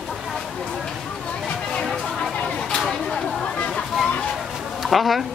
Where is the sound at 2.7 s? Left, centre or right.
Centre.